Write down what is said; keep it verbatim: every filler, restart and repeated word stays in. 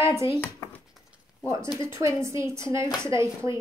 Ready? What do the twins need to know today, please?